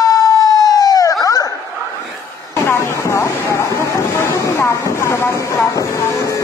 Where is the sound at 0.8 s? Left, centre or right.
Left.